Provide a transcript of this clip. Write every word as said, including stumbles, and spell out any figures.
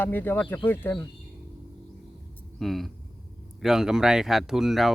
มีแต่วัชพืชเต็ม อืม เรื่องกำไรขาดทุนเรา